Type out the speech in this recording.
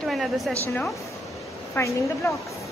To another session of Finding the Blocks.